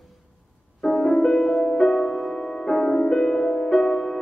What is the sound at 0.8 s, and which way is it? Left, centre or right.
Music, centre.